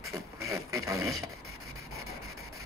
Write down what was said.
是不是非常理想。